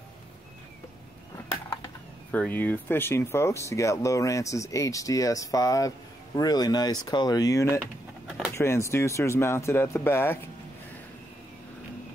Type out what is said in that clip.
For you fishing folks, you got Lowrance's HDS5, really nice color unit. Transducers mounted at the back.